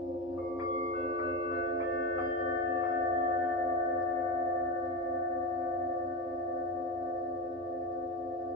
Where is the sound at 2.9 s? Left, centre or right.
Right.